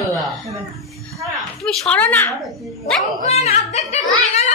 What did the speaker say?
তুমি সরো না।